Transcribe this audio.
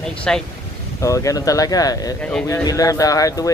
Na-excite. Oh, ganun talaga. We learned the hard way.